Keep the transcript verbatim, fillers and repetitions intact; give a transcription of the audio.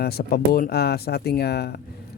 Sa pabon, ah, sa ating ah,